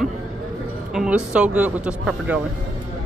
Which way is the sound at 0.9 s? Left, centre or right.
Centre.